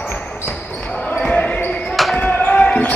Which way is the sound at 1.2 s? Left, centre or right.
Centre.